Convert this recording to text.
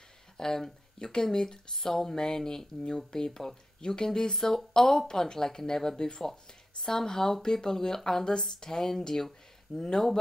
You can meet so many new people. You can be so open like never before. Somehow people will understand you.